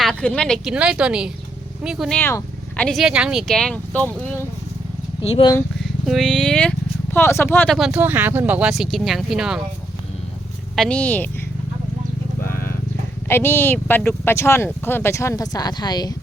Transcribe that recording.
ขึ้นแม่นได้กินเลยตัวนี้ มีคุณแนว อันนี้สิเฮ็ดหยังนี่แกงต้มอึ่ง นี่เบิ่งอุ้ยพ่อสะพ่อแต่เพิ่นโทรหาเพิ่นบอกว่าสิกินหยังพี่น้อง อันนี้ ปลา ไอ้นี่ปลาดุกปลาช่อนเขาเป็นปลาช่อนภาษาไทย